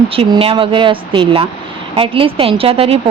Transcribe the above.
चिमण्या वगैरे असतील ना, ॲटलिस्ट त्यांच्या तरी.